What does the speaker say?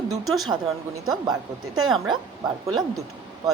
দুটো সাধারণ গুণিতক বার করতে, তাই আমরা বার করলাম দুটো।